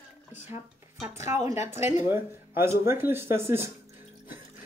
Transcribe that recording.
Ich habe Vertrauen da drin. Also wirklich, das ist.